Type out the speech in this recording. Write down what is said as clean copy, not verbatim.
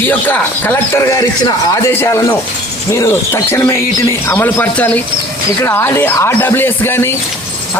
ఈ యొక్క కలెక్టర్ గారు ఇచ్చిన ఆదేశాలను మీరు తక్షణమే వీటిని అమలుపరచాలి. ఇక్కడ RWS కానీ